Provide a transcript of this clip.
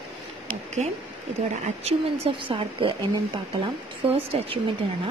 Okay, இதோட achievements of SAARC என்னென்னு பார்க்கலாம். ஃபர்ஸ்ட் அச்சீவ்மெண்ட் என்னென்னா,